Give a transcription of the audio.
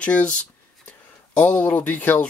All the little decals.